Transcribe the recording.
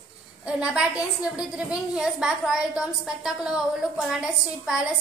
Nabateans lived thriving years back, royal tombs, spectacular overlook, Polanded Street Palace.